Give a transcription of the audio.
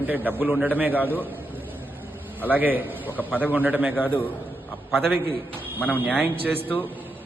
అంటే డబ్బులు ఉండడమే కాదు, అలాగే ఒక పదవి ఉండడమే కాదు, ఆ పదవికి మనం న్యాయం చేస్తూ.